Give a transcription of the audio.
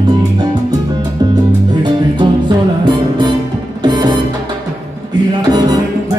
Que me consolara. Y la pobre mujer.